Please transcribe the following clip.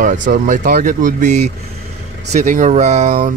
Alright, so my target would be sitting around